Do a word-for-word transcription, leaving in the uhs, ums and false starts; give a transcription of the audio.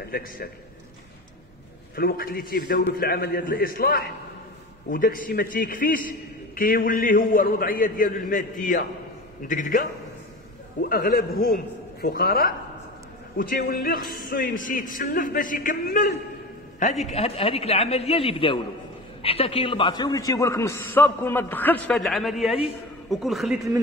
ذاك الساكن. في الوقت اللي تيبداو له في العملية ديال الإصلاح وداك الشيء ما تيكفيش، كيولي هو الوضعية ديالو المادية مدقدقه واغلبهم فقراء، وتيولي خصو يمشي يتسلف باش يكمل هذيك هذيك العملية اللي بداو له. حتى كاين البعض فيهم اللي تيقول لك نصاب كون ما تدخلتش في هذه العملية هذه وكون خليت.